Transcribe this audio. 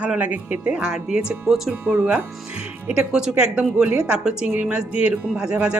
ভালো লাগে খেতে। আর দিয়েছে কচুর কড়ুয়া, এটা কচুকে একদম গলিয়ে তারপর চিংড়ি মাছ দিয়ে এরকম ভাজা ভাজা।